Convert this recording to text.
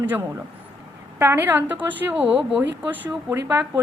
খনিজ মৌল। প্রাণীর অন্তঃকোষীয় ও বহিঃকোষীয় পরিপাক।